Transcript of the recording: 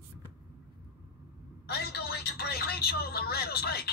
I'm going to break Rachel Moreno's bike.